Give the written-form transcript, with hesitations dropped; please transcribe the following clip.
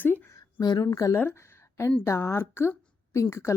Maroon colour and dark pink colour.